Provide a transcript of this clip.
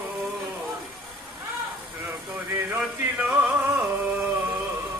করে রচিল।